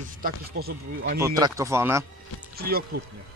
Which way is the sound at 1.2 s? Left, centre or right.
Centre.